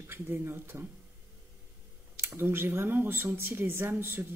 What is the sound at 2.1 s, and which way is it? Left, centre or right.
Speech, right.